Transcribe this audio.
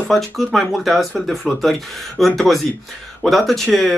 Faci cât mai multe astfel de flotări într-o zi. Odată ce